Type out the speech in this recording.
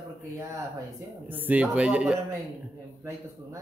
Porque ya falleció. Entonces, no Sí, pues puedo ponerme en pleitos con nadie.